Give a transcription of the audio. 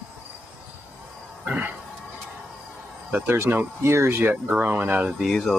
But there's no ears yet growing out of these.